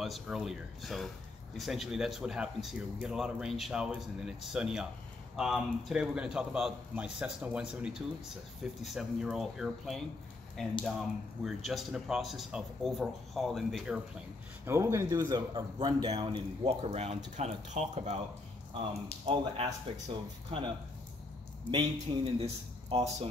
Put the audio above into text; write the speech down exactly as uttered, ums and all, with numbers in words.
Was earlier. So essentially that's what happens here. We get a lot of rain showers and then it's sunny up. Um, today we're gonna talk about my Cessna one seventy-two. It's a fifty-seven year old airplane, and um, we're just in the process of overhauling the airplane. And what we're gonna do is a, a rundown and walk around to kinda talk about, um, all the aspects of kinda maintaining this awesome